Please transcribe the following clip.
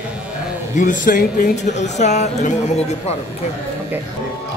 Do the same thing to the other side, and I'm gonna go get product, okay? Okay.